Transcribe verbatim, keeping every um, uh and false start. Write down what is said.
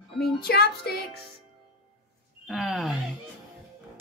I mean chopsticks. Alright.